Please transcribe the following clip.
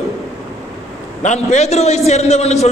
நான் பேதுருவை சேர்ந்தவன்.